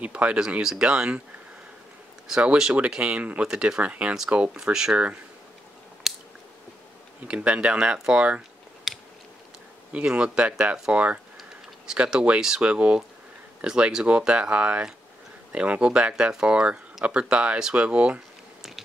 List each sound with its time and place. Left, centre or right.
0.0 s speech: right
2.4 s speech: centre
3.0 s speech: right
3.4 s speech: centre
3.8 s speech: right
6.0 s chewing: centre
7.2 s speech: right
8.9 s a sound: centre
9.9 s speech: centre
11.9 s speech: centre